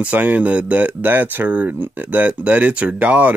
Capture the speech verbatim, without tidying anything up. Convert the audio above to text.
Saying that, that that's her, that, that it's her daughter.